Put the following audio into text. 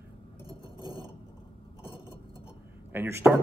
And you're starting.